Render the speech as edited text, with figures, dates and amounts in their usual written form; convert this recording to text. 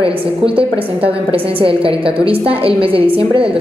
El Seculta y presentado en presencia del caricaturista el mes de diciembre del